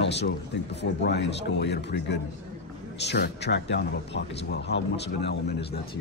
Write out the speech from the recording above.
Also, I think before Brian's goal, you had a pretty good track down of a puck as well. How much of an element is that to